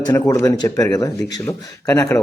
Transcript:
తినకూడదని చెప్పారు కదా దీక్షలో, కానీ అక్కడ.